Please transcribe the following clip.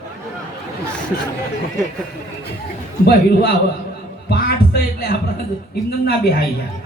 બૈરું આવે પાઠ છે એટલે આપણે એમને ના બેહાઈ ગયા.